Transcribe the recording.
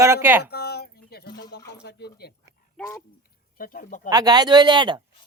કરો કે. આ ગાય દોઈ લે હેડ.